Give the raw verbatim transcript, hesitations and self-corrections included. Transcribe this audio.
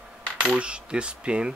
Push this pin.